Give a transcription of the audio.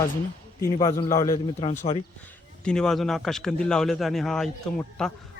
बाजून, तिन्ही बाजून लावले आहेत मित्रांनो, सॉरी, तिन्ही बाजून आकाशकंदील लावलेत आणि हा इतका मोठा.